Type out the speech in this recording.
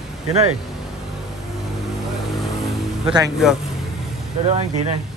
Tiến đây. Thôi Thành được. Đỡ đỡ anh tí này.